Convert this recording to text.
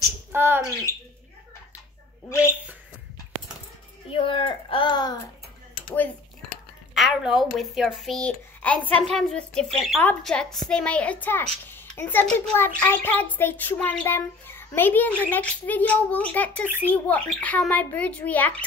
With your, I don't know, with your feet, and sometimes with different objects they might attack. And some people have iPads, they chew on them. Maybe in the next video we'll get to see how my birds react.